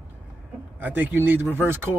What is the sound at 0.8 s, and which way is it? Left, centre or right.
Speech, right.